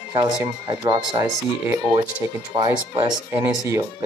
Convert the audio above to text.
Calcium hydroxide CaOH taken twice plus NaCl.